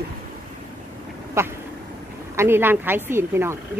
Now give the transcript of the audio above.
ไป อันนี้ร้านขายซี้นพี่น้อง อย